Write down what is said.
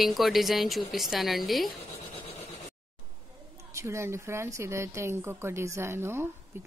ఇంకో డిజైన్ చూపిస్తానండి. చూడండి ఫ్రెండ్స్, ఇదైతే ఇంకొక డిజైను.